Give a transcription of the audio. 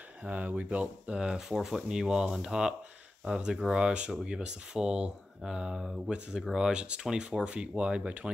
We built the 4-foot knee wall on top of the garage, so it would give us the full width of the garage. It's 24 feet wide by 20.